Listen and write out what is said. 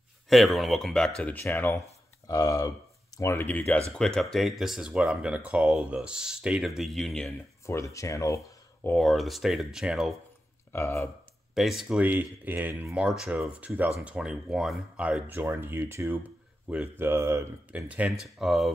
Hey everyone, welcome back to the channel. Wanted to give you guys a quick update. This is what I'm going to call the State of the Union for the channel, or the state of the channel. Basically, in March of 2021, I joined YouTube with the intent of